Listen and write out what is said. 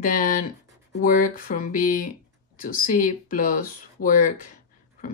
Then work from B to C plus work from